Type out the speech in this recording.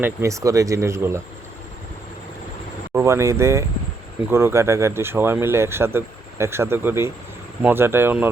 অনেক মিস করে এই জিনিসগুলো। কোরবানি ঈদে গরু কাটাকাটি সবাই মিলে একসাথে একসাথে করি, মজাটাই অন্য।